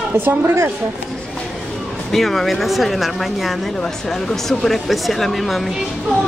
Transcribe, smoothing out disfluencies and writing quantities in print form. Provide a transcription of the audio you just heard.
¿Es hamburguesa? Mi mamá viene a desayunar mañana y le va a hacer algo súper especial a mi mami.